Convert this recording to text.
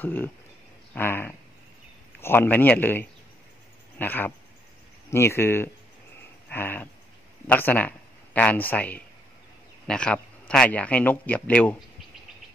คือ คอนพะเนียดเลย นะครับ นี่คือ ลักษณะการใส่ นะครับ ถ้าอยากให้นกเหยียบเร็ว